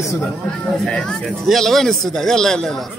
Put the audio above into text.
السودان؟ يلا وين السودان؟ يلا يلا يلا.